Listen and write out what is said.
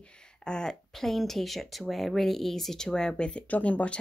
plain t-shirt to wear, really easy to wear with jogging bottoms.